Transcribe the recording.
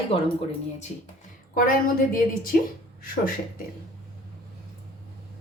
গরম করে নিয়েছি। কড়াইয়ের মধ্যে দিয়ে দিচ্ছি সর্ষের তেল।